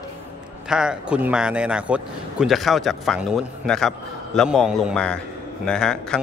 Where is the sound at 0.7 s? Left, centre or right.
Centre.